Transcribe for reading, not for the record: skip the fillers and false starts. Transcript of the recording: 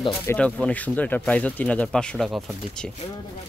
এটা অনেক সুন্দর, এটার প্রাইসও 3500 টাকা অফার দিচ্ছি।